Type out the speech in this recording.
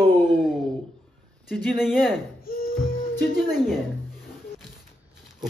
चिज्जी नहीं है, चिज्जी नहीं है।